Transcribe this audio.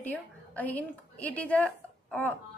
In it is a.